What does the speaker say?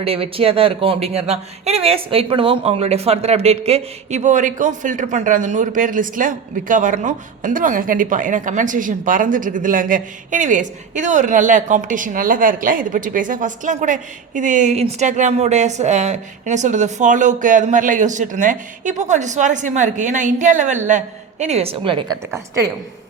வெற்றியாக தான் இருக்கும் அப்படிங்கிறது தான். எனிவேஸ், வெயிட் பண்ணுவோம் அவங்களுடைய ஃபர்தர் அப்டேட்க்கு. இப்போ வரைக்கும் ஃபில்டர் பண்ணுற அந்த 100 பேர் லிஸ்ட்டில் விக்கா வரணும், வந்துடுவாங்க கண்டிப்பாக. ஏன்னா கமெண்ட் செக்ஷன் பறந்துட்டு இருக்குதுல்லங்க. எனிவேஸ், இது ஒரு நல்ல காம்படிஷன், நல்லா தான் இருக்குல்ல இதை பற்றி பேச. ஃபஸ்ட்லாம் கூட இது இன்ஸ்டாகிராமோடைய என்ன சொல்கிறது, ஃபாலோவுக்கு அது மாதிரிலாம் யோசிச்சுட்டு இருந்தேன். இப்போ கொஞ்சம் சுவாரஸ்யமாக இருக்குது, ஏன்னா இந்தியா லெவலில். எனிவேஸ், உங்களுடைய கருத்துக்கா ஸ்டேடியம்.